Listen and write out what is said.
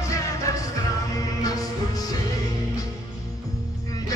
Так странно звучит.